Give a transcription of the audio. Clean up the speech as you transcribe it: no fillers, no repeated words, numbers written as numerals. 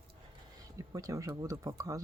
І потім вже буду показувати.